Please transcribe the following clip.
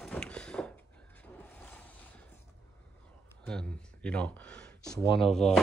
And you know, it's one of